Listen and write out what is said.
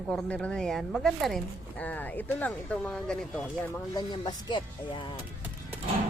Corner na yan. Maganda rin. Ito lang, ito mga ganito. Yan, mga ganyan basket. Ayan.